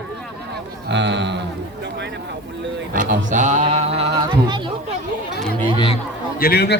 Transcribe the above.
เอาสาธุ อยู่ดีเองอย่าลืมนะ